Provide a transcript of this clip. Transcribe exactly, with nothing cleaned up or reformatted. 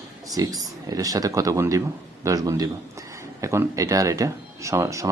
Six. এটার সাথে কত গুণ দিব? দশ গুণ দিব। এখন এটা আর এটা সমান।